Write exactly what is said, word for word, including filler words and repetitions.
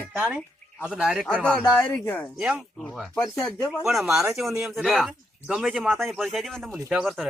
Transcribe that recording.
તાણે? આ તો ડાયરેક્ટ આ તો ડાયરેક્ટ કહેવાય. એમ. પ્રસાદ છે પાછો. પણ મારે કેવો નિયમ છે લે. ખબર છે? ગમે તે માતાની પરસાદી હોય ને તો હું લીધા કરતો.